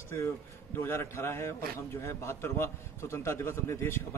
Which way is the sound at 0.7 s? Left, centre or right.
Left.